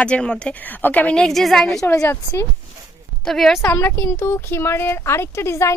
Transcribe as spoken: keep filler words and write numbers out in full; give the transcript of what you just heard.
কাজের মধ্যে। ওকে, আমি নেক্সট ডিজাইনে চলে যাচ্ছি। তো ভিউয়ার্স, আমরা কিন্তু খিমারের আরেকটা ডিজাইন।